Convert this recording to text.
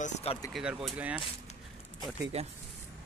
बस कार्तिक के घर पहुंच गए हैं, तो ठीक है।